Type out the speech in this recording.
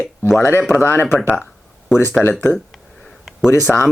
വളരെ പ്രധാനപ്പെട്ട ഒരു സ്ഥലത്ത് ഒരു.